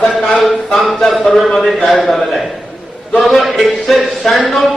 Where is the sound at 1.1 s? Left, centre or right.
Centre.